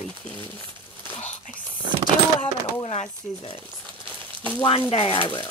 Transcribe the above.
Things. Oh, I still haven't organised scissors. One day I will.